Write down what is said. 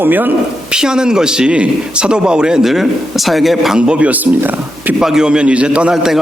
오면 피하는 것이 사도 바울의 늘 사역의 방법이었습니다. 핍박이 오면 이제 떠날 때가